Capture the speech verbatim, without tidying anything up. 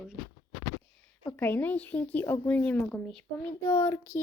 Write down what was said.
Okej, no i świnki ogólnie mogą jeść pomidorki.